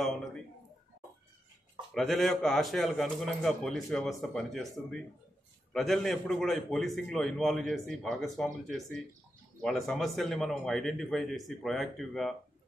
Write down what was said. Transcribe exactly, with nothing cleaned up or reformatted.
ఉన్నది. ప్రజల యొక్క ఆశయాలకు అనుగుణంగా పోలీస్ వ్యవస్థ పనిచేస్తుంది. ప్రజల్ని ఎప్పుడు కూడా ఈ పోలీసింగ్లో ఇన్వాల్వ్ చేసి, భాగస్వాములు చేసి, వాళ్ళ సమస్యల్ని మనం ఐడెంటిఫై చేసి ప్రొయాక్టివ్గా.